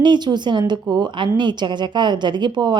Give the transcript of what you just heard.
చూసినందుకు అన్నీ చకచకా జరిగిపోవాలి.